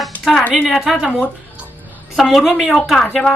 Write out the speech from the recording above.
สถานที่เนี้ยถ้าสมมติว่ามีโอกาสใช่ปะ